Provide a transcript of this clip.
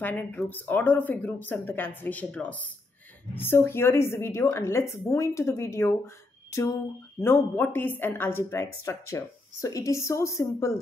Finite groups, order of a groups and the cancellation laws. So here is the video and let's move into the video to know what is an algebraic structure. So it is so simple.